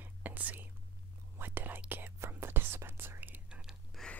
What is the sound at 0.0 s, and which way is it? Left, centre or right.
Whispering, right.